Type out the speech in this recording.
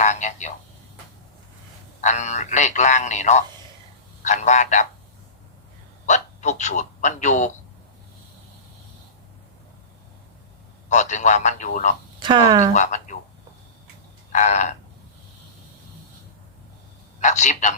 ล่างอย่างเดียว อันเลขล่างนี่เนาะ คันว่าดับเบิดทุกสูตรมันอยู่ ก็ถึงว่ามันอยู่เนาะ ค่ะ ก็ถึงว่ามันอยู่ หลัก 10 น่ะ